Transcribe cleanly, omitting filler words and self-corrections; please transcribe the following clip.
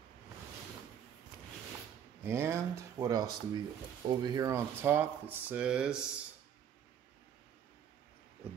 And what else do we, over here on top, it says